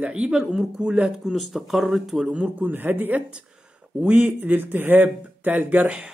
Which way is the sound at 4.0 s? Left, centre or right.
Right.